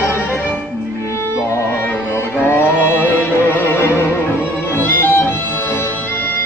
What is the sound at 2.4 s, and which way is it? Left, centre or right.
Music, left.